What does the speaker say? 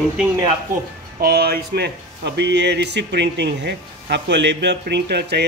Printing में आपको और इसमें अभी ये रिसिप्ट प्रिंटिंग है, आपको लेबल प्रिंटर चाहिए।